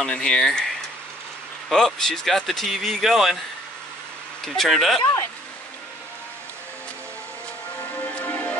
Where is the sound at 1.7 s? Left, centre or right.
Centre.